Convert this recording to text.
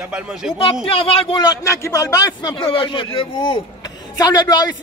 Ou pap travay gon lòt nèg ki pral bay fanm nan manje pou ou. Sa vle di Aristide.